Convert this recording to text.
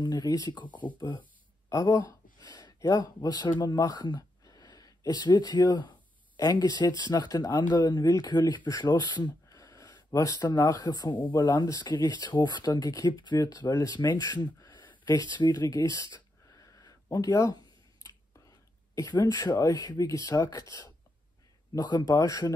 Eine Risikogruppe. Aber ja, was soll man machen? Es wird hier ein Gesetz nach den anderen willkürlich beschlossen, was dann nachher vom Oberlandesgerichtshof dann gekippt wird, weil es menschenrechtswidrig ist. Und ja, ich wünsche euch, wie gesagt, noch ein paar schöne